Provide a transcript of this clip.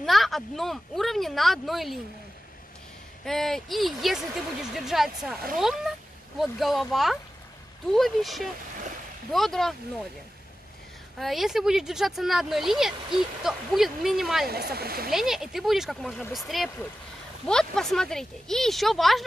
На одном уровне, на одной линии. И если ты будешь держаться ровно, вот голова, туловище, бедра, ноги. Если будешь держаться на одной линии, то будет минимальное сопротивление, и ты будешь как можно быстрее плыть. Вот, посмотрите. И еще важно.